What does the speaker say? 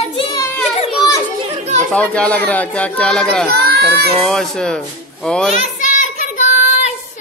बताओ क्या लग रहा है, क्या क्या लग रहा है? खरगोश। और?